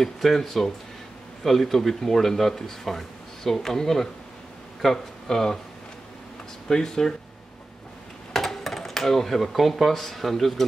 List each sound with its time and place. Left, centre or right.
0.0 s speech: centre
6.7 s speech: centre
8.3 s speech: centre